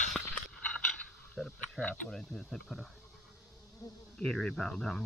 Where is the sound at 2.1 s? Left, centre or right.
Centre.